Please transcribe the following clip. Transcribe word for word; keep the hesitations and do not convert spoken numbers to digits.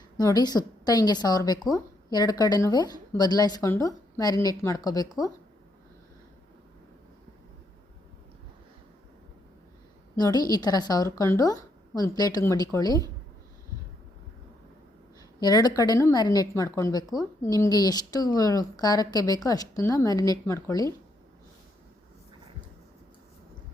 ನೋಡಿ, ಸುತ್ತ ಹಿಂಗೆ ಸವರಬೇಕು. ಎರಡು ಕಡೆನೂ ಬದಲಾಯಿಸ್ಕೊಂಡು ಮ್ಯಾರಿನೇಟ್ ಮಾಡ್ಕೋಬೇಕು. ನೋಡಿ, ಈ ಥರ ಸವರ್ಕೊಂಡು ಒಂದು ಪ್ಲೇಟಿಗೆ ಮಡಿಕೊಳ್ಳಿ. ಎರಡು ಕಡೆಯೂ ಮ್ಯಾರಿನೇಟ್ ಮಾಡ್ಕೊಳ್ಬೇಕು. ನಿಮಗೆ ಎಷ್ಟು ಖಾರಕ್ಕೆ ಬೇಕೋ ಅಷ್ಟನ್ನು ಮ್ಯಾರಿನೇಟ್ ಮಾಡ್ಕೊಳ್ಳಿ.